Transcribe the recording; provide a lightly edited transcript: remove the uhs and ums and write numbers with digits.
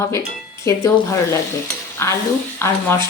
হবে, খেতেও ভালো লাগবে। আলু আর মশলা।